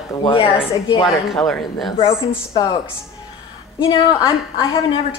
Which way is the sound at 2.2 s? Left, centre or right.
Centre.